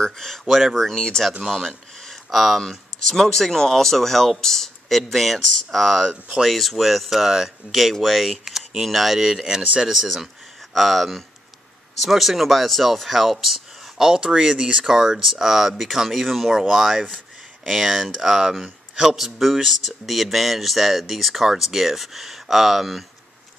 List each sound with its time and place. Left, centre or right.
0.0 s speech: centre
2.0 s a sound: centre
2.6 s speech: centre
7.9 s speech: centre
9.8 s speech: centre